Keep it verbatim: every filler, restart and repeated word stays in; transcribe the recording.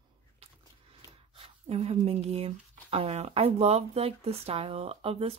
And we have Mingi. I don't know. I love like the style of this.